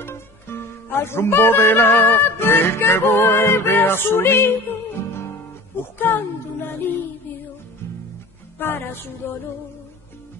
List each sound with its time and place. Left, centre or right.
0.0 s speech: left
5.8 s child singing: left
8.5 s a sound: left